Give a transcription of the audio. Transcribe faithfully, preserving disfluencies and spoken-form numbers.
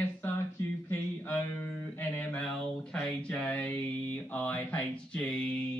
S R Q P O N M L K J I H G.